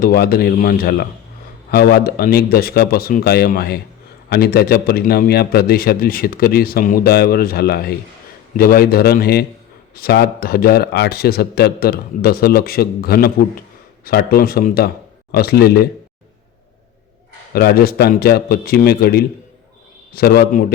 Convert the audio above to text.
वाद निर्माण झाला. हा वाद अनेक दशकांपासून कायम आहे आणि त्याचा परिणाम या प्रदेशातील शेतकरी समुदायावर झाला आहे. जवाई धरण हे 7877 दशलक्ष घनफूट साठवण क्षमता असलेले राजस्थानच्या पश्चिमेकडील सर्वात मोठे.